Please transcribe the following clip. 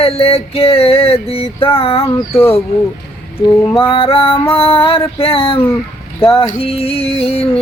লেখে দিতাম তবু তোমার আমার প্রেম কাহিনী।